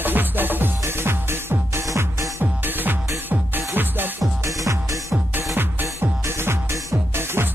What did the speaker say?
(no speech)